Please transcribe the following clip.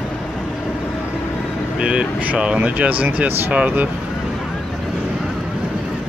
Biri uşağını gəzintiyə çıxardıb.